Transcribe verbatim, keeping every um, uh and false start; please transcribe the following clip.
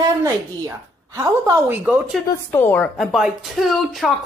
Have an idea. How about we go to the store and buy two chocolate